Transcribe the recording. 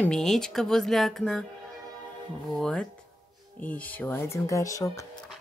Скамеечка возле окна. Вот. И еще один горшок.